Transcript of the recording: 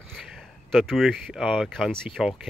Dadurch kann sich auch